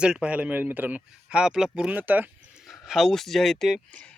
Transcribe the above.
Result पाहायला मिळेल मित्रांनो. हा आपला पूर्णतः हा ऊस जे आहे ते.